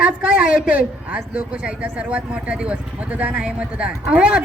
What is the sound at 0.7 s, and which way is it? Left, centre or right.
Speech, right.